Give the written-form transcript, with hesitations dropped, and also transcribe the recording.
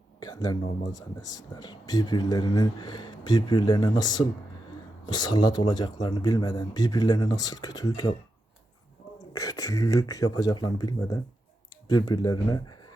Kendilerini normal zannetsinler. Birbirlerine nasıl musallat olacaklarını bilmeden, birbirlerine nasıl kötülük yapacaklarını bilmeden birbirlerine.